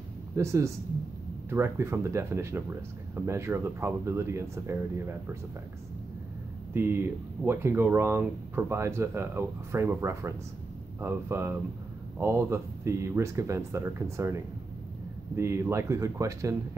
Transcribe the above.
This is directly from the definition of risk, a measure of the probability and severity of adverse effects. The what can go wrong provides a frame of reference of all the risk events that are concerning. The likelihood question.